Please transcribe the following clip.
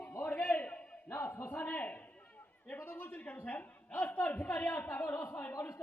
মর্গে না শ্মশানে? এ কথা বলছেন কেন স্যার? রাস্তার ভিখারি আর পাগল অসহায় মানুষ।